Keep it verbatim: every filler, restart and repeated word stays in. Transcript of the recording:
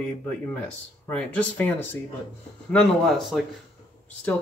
But you miss, right? Just fantasy, but nonetheless, like, still.